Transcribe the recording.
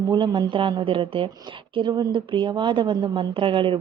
ಮೂಲ ಮಂತ್ರ ಅನ್ನೋದಿರುತ್ತೆ, ಕೆಲವೊಂದು ಪ್ರಿಯವಾದ ಒಂದು ಮಂತ್ರಗಳಿರ್ಬೋದು.